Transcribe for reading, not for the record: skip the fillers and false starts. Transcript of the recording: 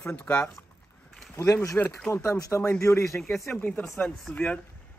Frente do carro. Podemos ver que contamos também de origem, que é sempre interessante se ver.